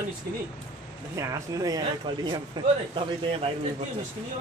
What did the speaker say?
निस्किने। यहाँ हाँस्नु न, यहाँ एकपल्ट यहाँ तपाईँ त यहाँ बाहिर हुनुपर्छ। निस्किने।